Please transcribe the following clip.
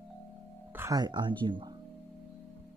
太安静了。